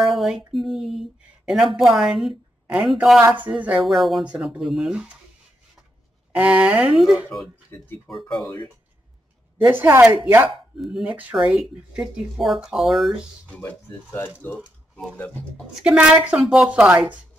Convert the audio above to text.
Like me, in a bun and glasses. I wear once in a blue moon. And also 54 colors. This had, yep, Nick's right, 54 colors. But this side, so move up. Schematics on both sides.